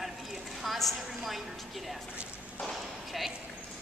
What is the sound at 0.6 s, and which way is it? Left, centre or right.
Speech, centre.